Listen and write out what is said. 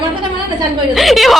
এ।